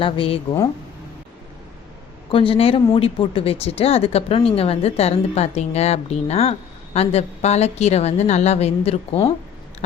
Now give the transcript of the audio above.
வேகும். கொஞ்ச நேரம் மூடி போட்டு வச்சுட்டு அதுக்கப்புறம் நீங்கள் வந்து திறந்து பார்த்தீங்க அப்படின்னா அந்த பாலக்கீரை வந்து நல்லா வெந்திருக்கும்.